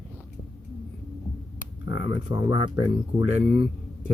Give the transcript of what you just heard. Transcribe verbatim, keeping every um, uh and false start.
อ่ามันฟ้องว่าเป็น current.